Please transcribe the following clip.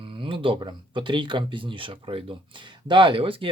Ну добре, по трійкам пізніше пройду. Далі, ось.